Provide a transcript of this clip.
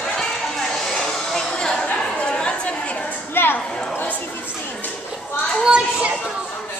Hey, Will, is Bronze up there? No. Go see if you've seen.